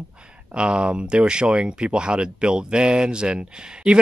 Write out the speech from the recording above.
They were showing people how to build vans, and even